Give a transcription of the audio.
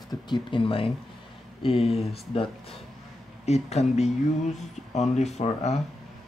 To keep in mind is that it can be used only for a